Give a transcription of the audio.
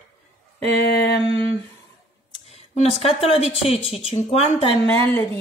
Una scatola di ceci, 50 ml di